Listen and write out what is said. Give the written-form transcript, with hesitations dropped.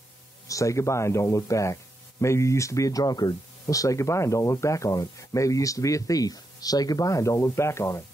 Say goodbye and don't look back. Maybe you used to be a drunkard. Well, say goodbye and don't look back on it. Maybe you used to be a thief. Say goodbye and don't look back on it.